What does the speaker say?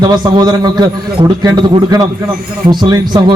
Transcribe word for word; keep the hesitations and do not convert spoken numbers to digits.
ഹൈന്ദവ സഹോദരങ്ങൾക്ക് കൊടുക്കേണ്ടത് കൊടുക്കണം. മുസ്ലിം സഹോദര.